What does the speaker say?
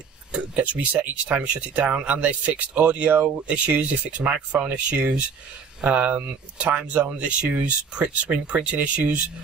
It gets reset each time you shut it down, and they fixed audio issues, they fixed microphone issues, time zones issues, screen printing issues.